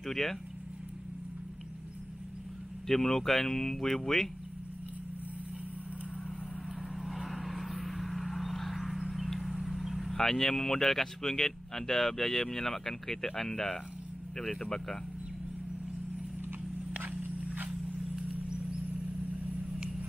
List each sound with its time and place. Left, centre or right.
0.0 s vehicle: centre
2.9 s speech: centre
7.0 s vehicle: centre
10.1 s speech: centre